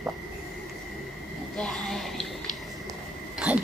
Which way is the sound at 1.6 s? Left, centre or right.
Centre.